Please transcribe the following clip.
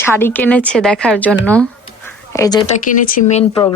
শাড়ি কিনেছে দেখার জন্য, এই যেটা কিনেছি মেন প্রোগ্রাম।